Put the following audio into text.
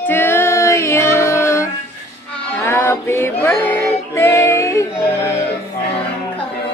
To you. Happy birthday.